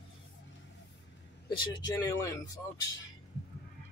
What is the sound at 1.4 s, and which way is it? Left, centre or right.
Speech, centre.